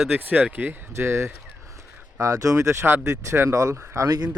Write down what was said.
দেখছি আর কি যে জমিতে সার দিচ্ছে অ্যান্ড অল। আমি কিন্তু